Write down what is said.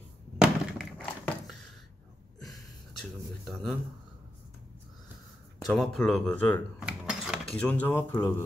지금 일단은 점화 플러그를 지금 기존 점화 플러그.